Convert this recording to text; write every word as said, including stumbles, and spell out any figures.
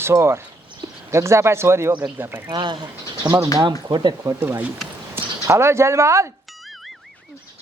સોર ગગજાભાઈ, સોરી હો ગગજાભાઈ. હા. તમારું નામ ખોટે ખોટું આવ્યું. હાલો જેલમાં હાલ.